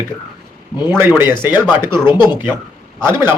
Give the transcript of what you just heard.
இருக்கு. மூளையுடைய செயல்பாட்டுக்கு ரொம்ப முக்கியம். அதுவும் இல்லாம.